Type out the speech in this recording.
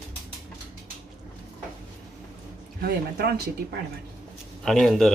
હવે એમાં 3 સીટી પાડવાની. આની અંદર.